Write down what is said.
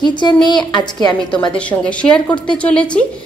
কিচেনে আজকে আমি তোমাদের সঙ্গে শেয়ার করতে চলেছি।